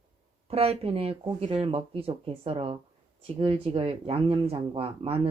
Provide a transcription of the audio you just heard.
프라이팬에 고기를 먹기 좋게 썰어 지글지글 양념장과 마늘.